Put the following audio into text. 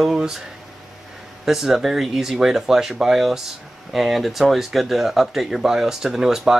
This is a very easy way to flash your BIOS, and it's always good to update your BIOS to the newest BIOS.